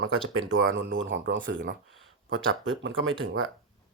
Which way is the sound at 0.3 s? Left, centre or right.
Right.